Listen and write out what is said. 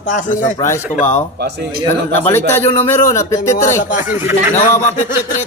Passing guys. Surprise ko ba oh? Passing. Nabaliktad yung numero na 53. Sa passing si Nawa ba 53?